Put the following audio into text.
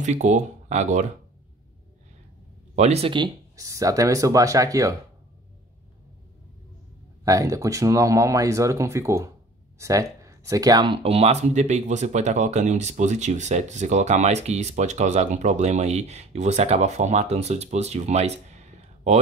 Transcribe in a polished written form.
Ficou agora. Olha isso aqui. Até mesmo se eu baixar aqui, ó. É, ainda continua normal, mas olha como ficou, certo? Isso aqui é o máximo de DPI que você pode estar colocando em um dispositivo, certo? Se você colocar mais que isso, pode causar algum problema aí e você acaba formatando seu dispositivo. Mas olha.